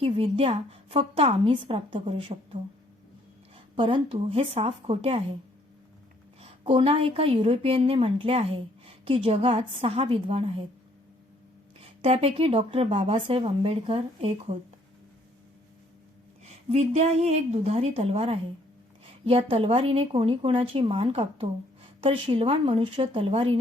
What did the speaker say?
की विद्या फक्त आम्हीच प्राप्त करू शकतो, परंतु हे साफ खोटे आहे. कोणा एका युरोपियनने म्हटले आहे की जगात सहा विद्वान आहेत, त्यापैकी डॉक्टर बाबासाहेब आंबेडकर एक होत. विद्या ही एक दुधारी तलवार आहे. या तलवारीने कोणी कोणाची मान कापतो, तर शीलवान मनुष्य तलवारीने.